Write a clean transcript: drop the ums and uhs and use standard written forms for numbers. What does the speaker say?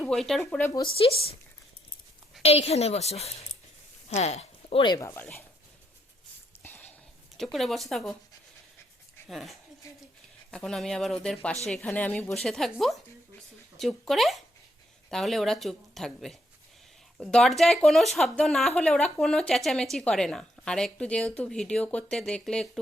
বইটার উপরে বসছিস, এইখানে বসো। হ্যাঁ, ওরে বাবারে, চুপ করে বসে থাকো। হ্যাঁ, এখন আমি আবার ওদের পাশে এখানে আমি বসে থাকবো চুপ করে, তাহলে ওরা চুপ থাকবে। দরজায় কোনো শব্দ না হলে ওরা কোনো চেঁচামেচি করে না। আর একটু যেহেতু ভিডিও করতে দেখলে একটু।